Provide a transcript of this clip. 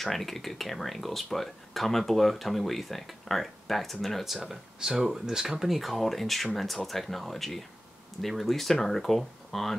Trying to get good camera angles, but comment below, tell me what you think. All right, back to the Note 7. So this company called Instrumental Technology, they released an article on